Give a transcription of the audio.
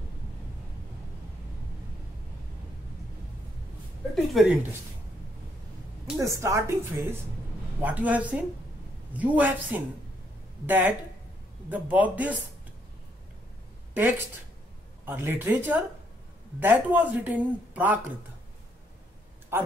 It is very interesting. In the starting phase, what you have seen? You have seen that the Buddhist text or literature that was written in Prakrit or